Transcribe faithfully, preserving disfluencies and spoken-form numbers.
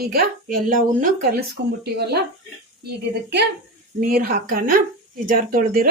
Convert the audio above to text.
ಈಗ ಎಲ್ಲವನ್ನು ಕಲಸ್ಕೊಂಡ್ಬಿಟ್ಟಿವಲ್ಲ, ಈಗ ಇದಕ್ಕೆ ನೀರು ಹಾಕೋಣ. ಇಜಾರ್ ತೊಳೆದಿರೋ.